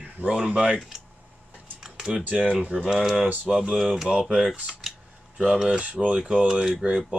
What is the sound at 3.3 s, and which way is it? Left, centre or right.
Speech, right.